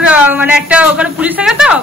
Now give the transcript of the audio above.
মানে একটা ওখানে পুলিশ থাকে তো।